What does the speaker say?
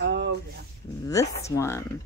Oh, yeah. This one.